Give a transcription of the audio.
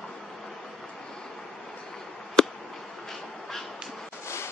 (no speech)